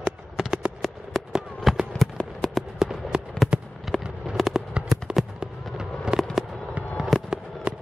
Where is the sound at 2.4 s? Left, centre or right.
Centre.